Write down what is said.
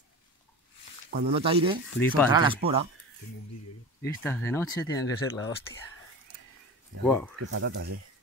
Cuando nota aire, soltará la espora. Estas de noche tienen que ser la hostia. Wow. Qué patatas, eh.